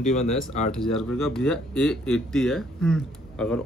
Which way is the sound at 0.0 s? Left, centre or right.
Left.